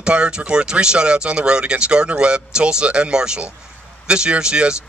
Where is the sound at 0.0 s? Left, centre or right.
Centre.